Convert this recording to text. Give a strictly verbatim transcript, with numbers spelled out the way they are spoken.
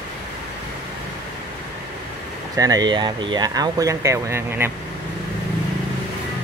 Xe này thì áo có dán keo nha anh em.